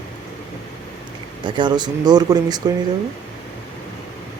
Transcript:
তাকে আরও সুন্দর করে মিক্স করে নিতে হবে।